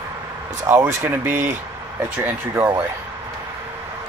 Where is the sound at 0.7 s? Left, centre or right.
Right.